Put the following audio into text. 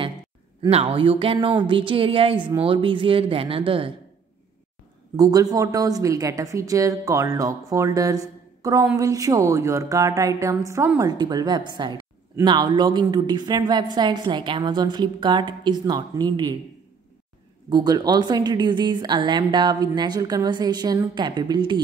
Now you can know which area is more busier than other. Google Photos will get a feature called Lock Folders. Chrome will show your cart items from multiple websites. Now logging to different websites like Amazon, Flipkart is not needed. Google also introduces a LaMDA with natural conversation capability.